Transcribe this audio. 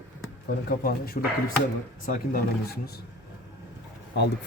Farın kapağını. Şurada klipsler var. Sakin davranıyorsunuz. Aldık.